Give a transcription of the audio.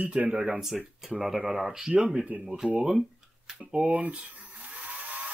Sieht denn der ganze Kladderadatsch hier mit den Motoren? Und.